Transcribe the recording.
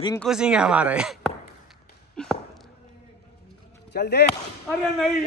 रिंकू सिंह है हमारे। चल दे। अरे नहीं।